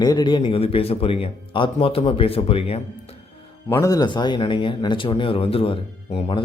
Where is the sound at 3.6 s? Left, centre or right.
Centre.